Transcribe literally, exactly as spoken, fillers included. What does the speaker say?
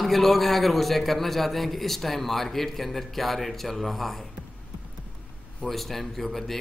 के लोग हैं, अगर वो चेक करना चाहते हैं कि इस टाइम मार्केट के अंदर क्या रेट चल रहा है, वो इस टाइम के ऊपर देख।